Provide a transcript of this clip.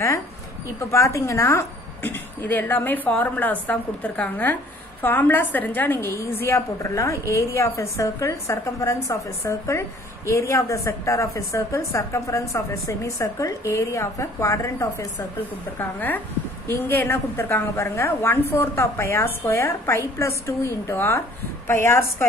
இப்போ பார்த்தீங்கன்னா இது எல்லாமே ஃபார்முலாஸ் தான் கொடுத்துருக்காங்க. ஃபார்முலாஸ் தெரிஞ்சால் நீங்கள் ஈஸியாக போட்டுடலாம். Area of a circle, circumference of a circle, area of the sector of a circle, circumference of a semi circle, area of a quadrant of a circle கொடுத்துருக்காங்க. இங்கே என்ன கொடுத்துருக்காங்க பாருங்க, 1/4 of pi r square, pi plus 2 into r, pi r square.